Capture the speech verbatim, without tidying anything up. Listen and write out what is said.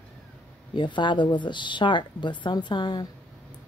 Your father was a shark, but sometimes.